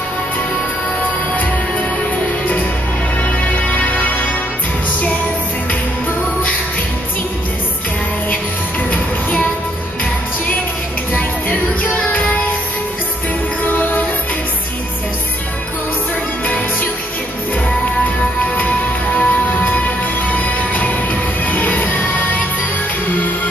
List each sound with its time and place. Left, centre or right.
3.2 s music: left
8.9 s music: left
11.1 s music: left
13.7 s music: left
16.4 s music: left
19.1 s music: left